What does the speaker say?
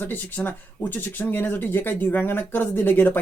उच्च शिक्षण घेण्यासाठी जे काही दिव्यांगांना कर्ज दिलं गेलं पाहिजे.